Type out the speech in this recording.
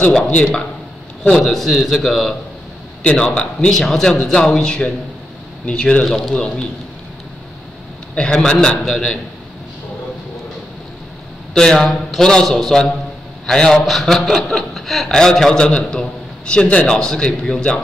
是网页版，或者是这个电脑版，你想要这样子绕一圈，你觉得容不容易？哎，还蛮难的呢。对啊，拖到手酸，还要调整很多。现在老师可以不用这样。